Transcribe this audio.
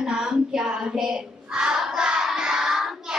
नाम क्या है? आपका नाम क्या?